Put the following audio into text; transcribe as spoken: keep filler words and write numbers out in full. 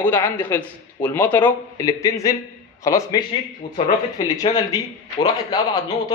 موجودة عندي خلصت، والمطره اللي بتنزل خلاص مشيت وتصرفت في ال channel دي وراحت لابعد نقطة.